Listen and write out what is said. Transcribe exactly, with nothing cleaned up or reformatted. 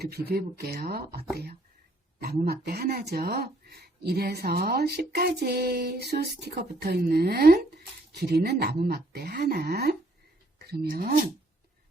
비교해 볼게요. 어때요? 나무 막대 하나죠? 일에서 십까지 수 스티커 붙어있는 길이는 나무 막대 하나. 그러면